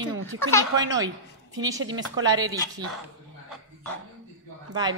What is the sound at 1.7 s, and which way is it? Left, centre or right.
Speech, right.